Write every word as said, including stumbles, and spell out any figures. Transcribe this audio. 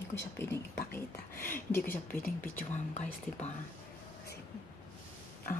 Hindi ko siya pwedeng ipakita. Hindi ko siya pwedeng videohan, guys, diba? Kasi,